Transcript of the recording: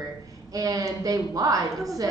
And they lied and said.